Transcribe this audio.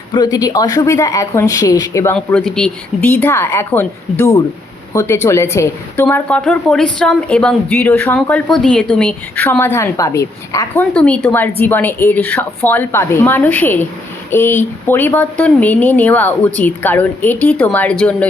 প্রতিটি অসুবিধা এখন শেষ এবং প্রতিটি দ্বিধা এখন দূর হতে চলেছে। তোমার কঠোর পরিশ্রম এবং দৃঢ় সংকল্প দিয়ে তুমি সমাধান পাবে। এখন তুমি তোমার জীবনে এর ফল পাবে। মানুষের এই পরিবর্তন মেনে নেওয়া উচিত, কারণ এটি তোমার জন্য।